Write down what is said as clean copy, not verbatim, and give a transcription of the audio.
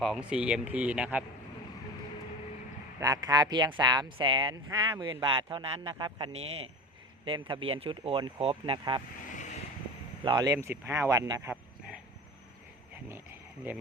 ของ CMT นะครับ ราคาเพียง 350,000 บาทเท่านั้นนะครับคันนี้ เล่มทะเบียนชุดโอนครบนะครับ รอเล่ม 15 วันนะครับ คันนี้เล่ม